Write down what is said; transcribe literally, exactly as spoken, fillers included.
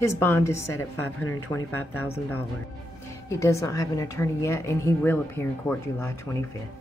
His bond is set at five hundred twenty-five thousand dollars. He does not have an attorney yet, and he will appear in court July twenty-fifth.